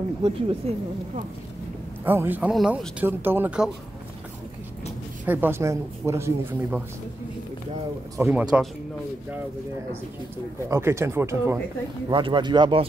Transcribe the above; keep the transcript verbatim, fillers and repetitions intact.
What you were seeing on the car. Oh, he's, I don't know. He's still throwing the coat. Hey, boss man, what else you need from me, boss? The guy, Oh, he wanna talk? You know, the guy over there has the key to the car. Okay, ten four, ten four. Okay, thank you. Roger, Roger, you out, boss?